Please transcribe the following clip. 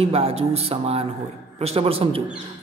બાજુ સમાન હોય. પ્રશ્ન પર સમજો.